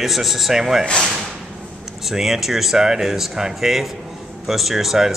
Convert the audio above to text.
It's just the same way. So the anterior side is concave, posterior side is